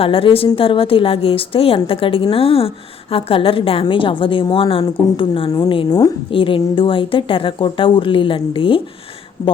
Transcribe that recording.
Colour వేసిన తర్వాత ఇలాగేస్తే ఎంత కడిగినా ఆ కలర్ డ్యామేజ్ అవ్వదేమో అని అనుకుంటున్నాను నేను. ఈ రెండు అయితే టెర్రకోట ఉర్లీలండి.